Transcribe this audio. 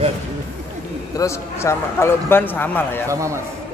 Terus sama kalau ban sama lah ya. Sama, Mas.